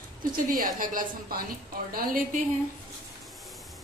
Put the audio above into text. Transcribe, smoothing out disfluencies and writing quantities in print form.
तो चलिए आधा ग्लास हम पानी और डाल लेते हैं।